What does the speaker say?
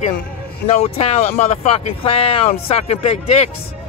No talent motherfucking clown sucking big dicks.